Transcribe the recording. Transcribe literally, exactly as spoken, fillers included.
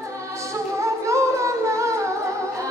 So I'm gonna love.